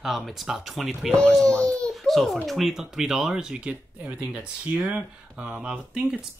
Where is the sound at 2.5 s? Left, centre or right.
Centre.